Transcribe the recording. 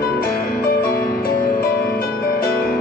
(no speech)